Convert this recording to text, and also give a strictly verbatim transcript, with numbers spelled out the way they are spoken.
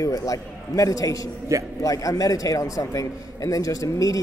it, like meditation. Yeah. Like I meditate on something and then just immediately.